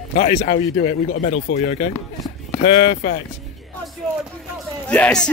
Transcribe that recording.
That is how you do it. We've got a medal for you, okay? Perfect. Yes,